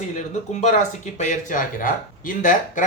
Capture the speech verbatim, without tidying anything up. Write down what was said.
ராசியிலிருந்து கும்பராசிக்கு பெயர்ச்சி ஆகிறார். இந்த.